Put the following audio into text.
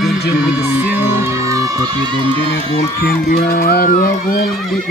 Gunjum with the steal. प्रतिद्वंदी ने गोल खेल दिया और वह गोल।